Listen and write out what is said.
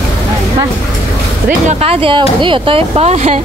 Mà, kuv twb nco qab tias kuv twb yuav tau ib pob.